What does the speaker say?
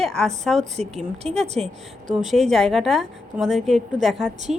আর south Sikkim, ঠিক আছে? তো সেই জায়গাটা তোমাদেরকে একটু দেখাচ্ছি।